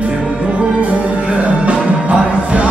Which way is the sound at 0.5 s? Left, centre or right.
Right.